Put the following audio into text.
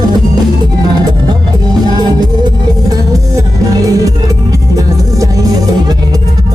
ถ้าบอกน้องตื่นอย่าลืมเป็นทางเลือกใหม่ น่าสนใจคนแก่